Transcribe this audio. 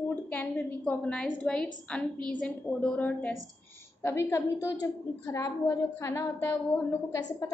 Food can be recognized by its unpleasant odour or taste. कभी कभी तो जब ख़राब हुआ जो खाना होता है वो हम लोग को कैसे पता